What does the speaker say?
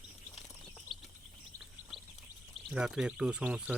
রাত্রে একটু সমস্যা।